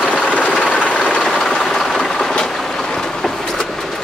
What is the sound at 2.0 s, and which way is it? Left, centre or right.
Train, centre.